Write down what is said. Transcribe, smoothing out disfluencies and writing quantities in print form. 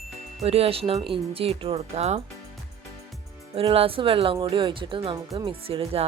ഒരു കഷ്ണം ഇഞ്ചി ഇട്ട് കൊടുക്കാം. ഒരു ഗ്ലാസ് വെള്ളം കൂടി ഒഴിച്ചിട്ട് നമുക്ക് മിക്സിയുടെ.